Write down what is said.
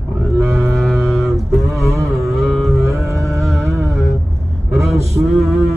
Ala Taha Rasul.